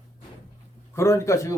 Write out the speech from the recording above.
그러니까 지금.